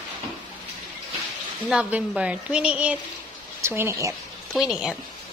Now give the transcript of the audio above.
November 28, 28, 28.